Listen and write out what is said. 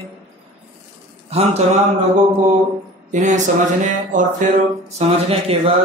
हम तमाम लोगों को इन्हें समझने और फिर समझने के बाद।